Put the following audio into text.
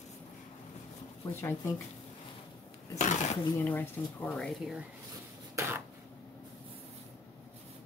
Which I think this is a pretty interesting pour right here.